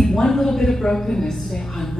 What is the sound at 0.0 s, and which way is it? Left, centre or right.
A woman's voice, centre.